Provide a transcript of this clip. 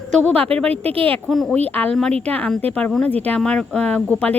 তবু বাপের বাড়ির থেকে এখন ওই আলমারিটা আনতে পারবো না, যেটা আমার গোপালের।